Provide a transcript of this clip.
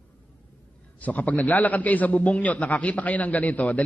So kapag naglalakad kayo sa bubong nyo at nakakita kayo ng ganito,